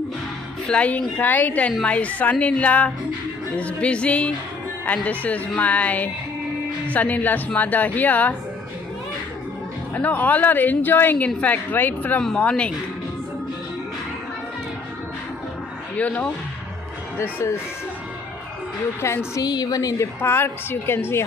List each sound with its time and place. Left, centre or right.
0.7 s a woman's voice: centre
9.9 s a woman's voice: left
12.4 s speech: centre
16.0 s a woman's voice: left
17.2 s a woman's voice: left
18.9 s a woman's voice: left
19.4 s a woman's voice: left
20.0 s a woman's voice: left